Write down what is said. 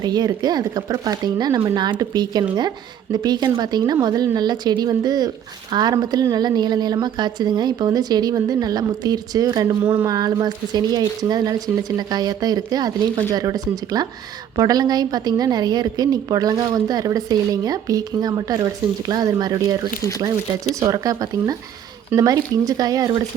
நிறைய இருக்குது. அதுக்கப்புறம் பார்த்திங்கன்னா நம்ம நாட்டு பீக்கனுங்க. இந்த பீக்கன் பார்த்திங்கன்னா முதல்ல நல்லா செடி வந்து ஆரம்பத்தில் நல்லா நீள நீளமாக காய்ச்சுதுங்க. இப்போ வந்து செடி வந்து நல்லா முத்திருச்சு. 2, 3, 4 மாதத்து செடி ஆயிடுச்சுங்க. அதனால சின்ன சின்ன காயாக தான் இருக்குது. அதுலேயும் கொஞ்சம் அறுவடை செஞ்சுக்கலாம். புடலங்காயும் பார்த்திங்கன்னா நிறைய இருக்குது. இன்றைக்கி புடலங்காய் வந்து அறுவடை செய்யலைங்க. பீக்கங்காய் மட்டும் அறுவடை செஞ்சுக்கலாம். அது மறுபடியும் அறுவடை செஞ்சுக்கலாம் விட்டாச்சு. சொரக்காய் பார்த்திங்கன்னா இந்த மாதிரி பிஞ்சு காயாக அறுவடை.